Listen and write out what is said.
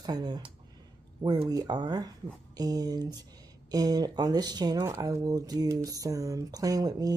Kind of where we are. And on this channel, I will do some playing with me.